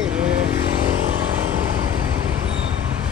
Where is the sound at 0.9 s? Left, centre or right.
Right.